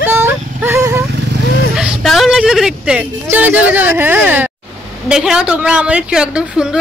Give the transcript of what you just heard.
দারুণ লাগছে তোকে দেখতে। চলো চলো চলো। হ্যাঁ দেখে নাও তোমরা আমাদের একদম সুন্দর।